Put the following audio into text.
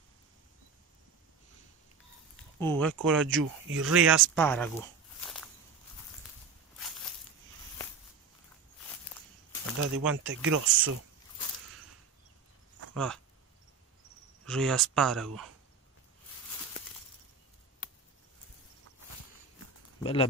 Oh, eccola giù, il re asparago. Guardate quanto è grosso. Va, re asparago. Bella.